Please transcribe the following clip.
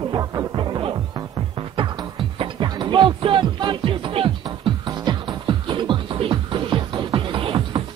Bolton, Manchester.